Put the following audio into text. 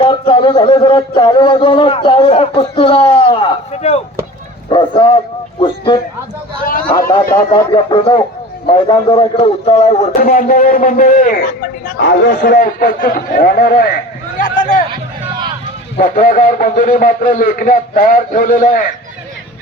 चालू झाले, जरा चालू वाजवा ना, चालू ह्या कुस्तीला. प्रसाद कुस्तीत हात हात हात हात घ्या. प्रणव, मैदान जरा इकडे उताळ आहे. वरती मान्यवर मंडळी अजून सुद्धा उपस्थित होणार आहे. पत्रकार बंधूंनी मात्र लेखण्यात तयार ठेवलेलं आहे.